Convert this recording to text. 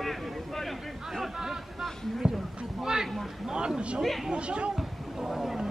In the middle. Come on, show, show.